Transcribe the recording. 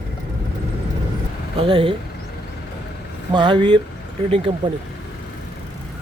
बघा, हे Mahavir trading company.